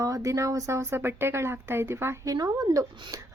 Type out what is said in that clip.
ದಿನ ಹೊಸ ಹೊಸ ಬಟ್ಟೆಗಳು ಹಾಕ್ತಾಯಿದ್ದೀವ, ಏನೋ ಒಂದು.